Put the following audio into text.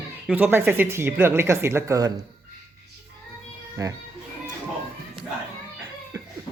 YouTube แม่ง sensitive เรื่องลิขสิทธิ์เหลือเกิน นะ ได้